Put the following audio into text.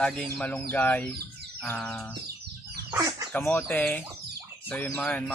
Saging, malunggay, kamote. So yun mga yan.